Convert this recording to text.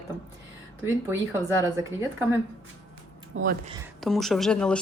То він поїхав зараз за креветками. От, тому що вже.